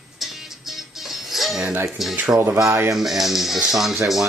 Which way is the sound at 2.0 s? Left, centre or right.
Centre.